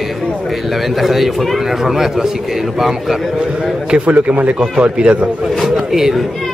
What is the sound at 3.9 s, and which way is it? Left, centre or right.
A man's voice, right.